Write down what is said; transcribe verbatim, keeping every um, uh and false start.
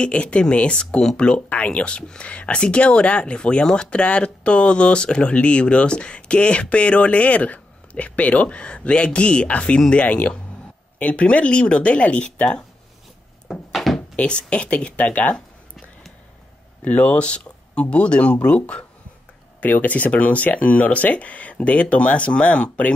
Este mes cumplo años. Así que ahora les voy a mostrar todos los libros que espero leer. Espero de aquí a fin de año. El primer libro de la lista es este que está acá, Los Buddenbrook, creo que así se pronuncia, no lo sé, de Thomas Mann, premio